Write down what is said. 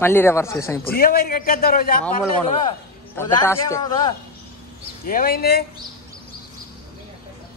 మళ్ళీ రివర్స్ చేసాం ఇప్పుడు. మామూలుగా ఉండదు, పెద్ద టాస్కే. ఏమైంది?